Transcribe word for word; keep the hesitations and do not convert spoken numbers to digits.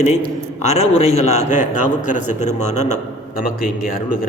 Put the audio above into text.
அறவுரைகளாக நாவுக்கரசு பெருமானார் நம் நமக்கு இங்கே அருளுகிறார்.